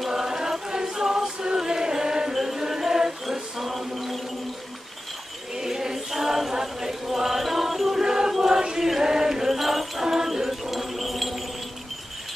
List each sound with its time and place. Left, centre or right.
0.1 s choir: centre
2.3 s chant: centre
3.3 s mantra: centre
5.6 s a sound: centre
5.9 s chant: centre
8.0 s chant: centre
9.5 s basketball bounce: centre
10.2 s wind chime: centre